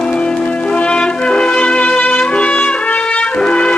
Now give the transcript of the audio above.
(no speech)